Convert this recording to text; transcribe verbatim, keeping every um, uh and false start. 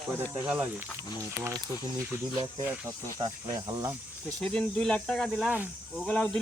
কয়টা টাকা লাগে? মানে তোমার কাছ থেকে নিয়েছি দুই লাখ টাকা, সব তো কাজ করে হারলাম। তো সেদিন দুই লাখ টাকা দিলাম, ওগুলাও।